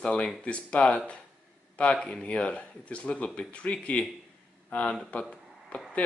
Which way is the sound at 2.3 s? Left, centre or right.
Left.